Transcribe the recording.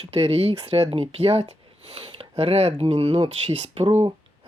4X, Redmi 5, Redmi Note 6 Pro,